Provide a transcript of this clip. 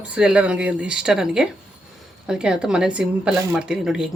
ಎಲ್ಲ ನನಗೆ ಇಷ್ಟ ನನಗೆ. ಅದಕ್ಕೆ ಅಂತ ಮನೇಲಿ ಸಿಂಪಲಾಗಿ ಮಾಡ್ತೀನಿ ನೋಡಿ ಹೇಗೆ.